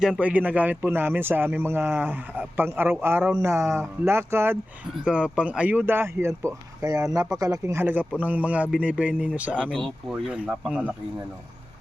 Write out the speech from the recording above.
Diyan po ay ginagamit po namin sa aming mga pang-araw-araw na lakad, pang-ayuda, yan po. Kaya napakalaking halaga po ng mga binibigay ninyo sa amin. Totoo po yun, napakalaking ano.